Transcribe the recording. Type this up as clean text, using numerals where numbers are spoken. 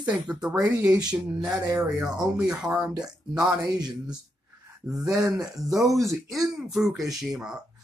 Think that the radiation in that area only harmed non-Asians, then those in Fukushima.